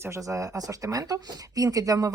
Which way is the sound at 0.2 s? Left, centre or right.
Right.